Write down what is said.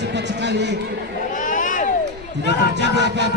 Cepat sekali. Tidak terjadi apa-apa.